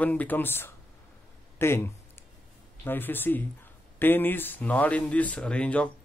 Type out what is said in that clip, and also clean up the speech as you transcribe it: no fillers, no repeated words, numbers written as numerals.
Becomes 10. Now if you see, 10 is not in this range of